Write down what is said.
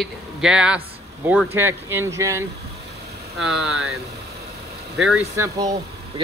Gas Vortec engine. Very simple.